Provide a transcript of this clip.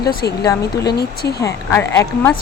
সেগুলো আমি তুলে নিচ্ছি। হ্যাঁ, আর এক মাস।